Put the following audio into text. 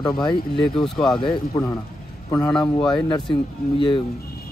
भाई लेके उसको आ गए पुन्हाना। पुन्हाना में वो आए नर्सिंग ये।